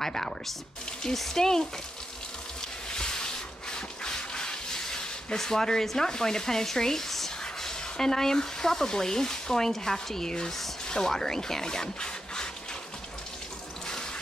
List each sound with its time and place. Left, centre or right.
0.0 s speech: centre
2.9 s a sound: left
5.4 s speech: centre